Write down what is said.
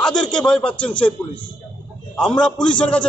তাদেরকে ভয় পাচ্ছেন সেই পুলিশ। আমরা পুলিশের কাছে।